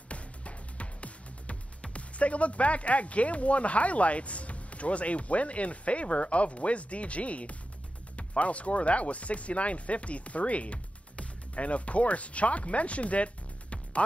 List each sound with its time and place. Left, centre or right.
0.1 s music: left
8.2 s speech: left